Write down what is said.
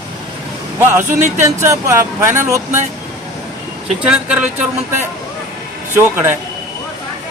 मग अजूनही त्यांचं फायनल होत नाही. शिक्षणाधिकाऱ्याला विचार म्हणताय शोकडे आहे.